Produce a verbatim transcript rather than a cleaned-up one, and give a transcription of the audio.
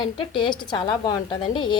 అంటే టేస్ట్ చాలా బాగుంటుందండి.